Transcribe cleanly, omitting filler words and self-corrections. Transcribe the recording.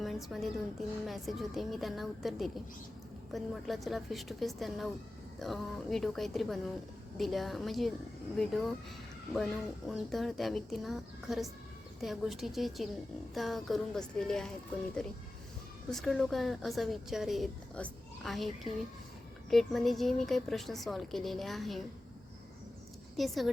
कमेंट्समध्ये 2-3 message होते, मी त्यांना उत्तर दिले. पण म्हटलं चला face to face त्यांना व्हिडिओ काहीतरी बनवून दिल्या, म्हणजे व्हिडिओ बनवून तर त्या व्यक्तींना खरंच त्या गोष्टीची चिंता करून बसलेले आहेत कोणीतरी. पुष्कळ लोक असा विचार येत आहे की टेटमध्ये जे मी काही प्रश्न सॉल्व केलेले आहे ते सगळे.